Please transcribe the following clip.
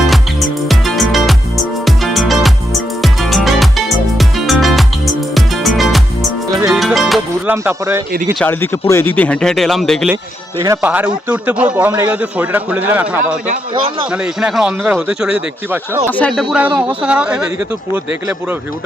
এদিকে পুরো ঘুরলাম, তারপরে এদিকে চারিদিকে পুরো এদিক দিয়ে হেঁটে হেঁটে এলাম দেখলে। তো এখানে পাহাড়ে উঠতে উঠতে পুরো গরম লেগে গেছে, সোয়েটারটা খুলে দিলাম এখন আপাতত, নাহলে এখানে এখন অন্ধকার হতে চলেছে, দেখতেই পাচ্ছ। সাইডটা পুরো একদম অবস্থা খারাপ। এদিকে তো পুরো দেখলে পুরো ভিউটা।